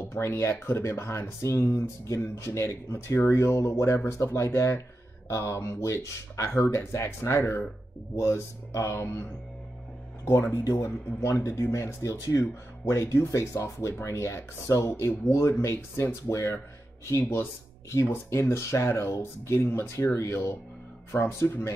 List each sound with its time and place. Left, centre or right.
0.0 s speech: left
10.9 s speech: left